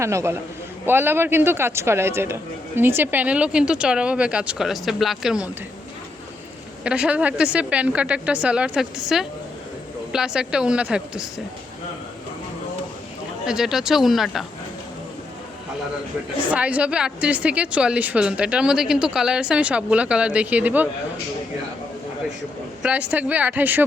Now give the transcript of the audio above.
গলা all over কিন্তু কাজ করা, যেটা নিচে প্যানেলও কিন্তু চড়াভাবে কাজ করা আছে ব্ল্যাকের মধ্যে। এটার সাথে থাকতেছে প্যান কাট একটা সালোয়ার থাকতেছে, প্লাস একটা উন্না থাকতেছে। যেটা হচ্ছে উন্নাটা। সাইজ হবে 38 থেকে 44 পর্যন্ত। এটার মধ্যে কিন্তু কালার আছে, আমি সবগুলো কালার দেখিয়ে দিব। প্রাইস থাকবে 2800।